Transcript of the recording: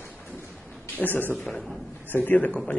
Ese es el problema. ¿Se entiende, compañero?